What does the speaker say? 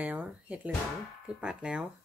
แล้วเห็ดเหลืองที่ปัดแล้ว